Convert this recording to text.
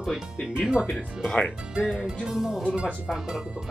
こ行って見るわけですよ。はい。で、自分の古町ファンクラブとか。